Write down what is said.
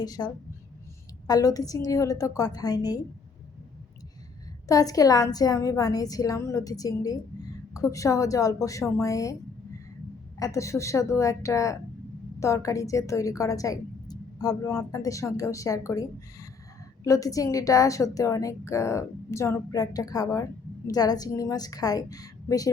Special. আর লতি চিংড়ি হলে তো কথাই নেই। তো আজকে লাঞ্চে আমি বানিয়েছিলাম লতি চিংড়ি। খুব সহজে অল্প সময়ে এত সুস্বাদু একটা তরকারি যে তৈরি করা যায়, ভাবলাম আপনাদের সঙ্গেও শেয়ার করি। লতি চিংড়িটা সত্যি অনেক জনপ্রিয় একটা খাবার। যারা চিংড়ি মাছ খায় বেশি।